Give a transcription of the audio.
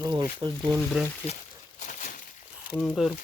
जवळपास दोन ब्रँचेस सुंदर.